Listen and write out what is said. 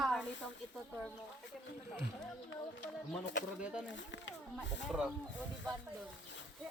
Carlito, ang itutour mo. Manok okra dito eh. Okra. Olivan doon.